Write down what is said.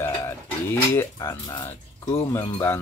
Jadi anakku membantu.